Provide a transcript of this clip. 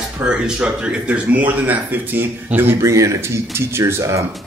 Per instructor. If there's more than that 15, then we bring in a teacher's.